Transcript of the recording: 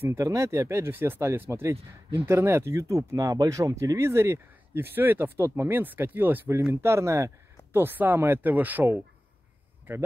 Интернет, и опять же все стали смотреть интернет, YouTube на большом телевизоре, и все это в тот момент скатилось в элементарное то самое ТВ-шоу. Когда